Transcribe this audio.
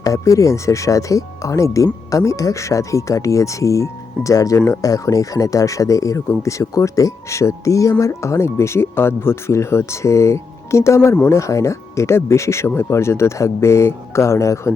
অ্যাপিয়ারেন্সের সাথে অনেকদিন আমি একসাথেই কাটিয়েছি, যার জন্য এখন এখানে তার সাথে এরকম কিছু করতে সত্যিই আমার অনেক বেশি অদ্ভুত ফিল হচ্ছে। কিন্তু আমার মনে হয় না এটা বেশি সময় পর্যন্ত থাকবে, কারণ এখন।